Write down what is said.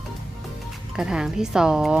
กระถางที่